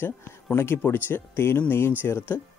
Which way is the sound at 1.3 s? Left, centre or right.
Left.